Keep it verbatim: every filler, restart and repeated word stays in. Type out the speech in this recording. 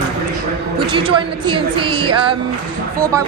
Would you join the T N T um, four by